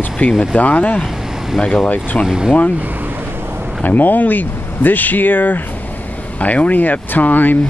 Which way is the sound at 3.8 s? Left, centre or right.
Left.